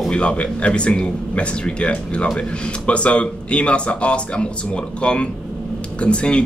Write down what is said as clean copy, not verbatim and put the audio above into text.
We love it. Every single message we get, we love it. But so email us at ask@moxandmore.com. Continue